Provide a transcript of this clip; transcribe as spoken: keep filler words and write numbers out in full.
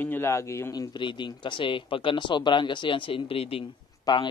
Nyo lagi yung inbreeding kasi pagka nasobrahan kasi yan sa inbreeding, pangit.